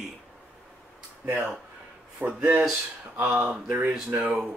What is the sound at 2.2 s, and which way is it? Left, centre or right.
Speech, right.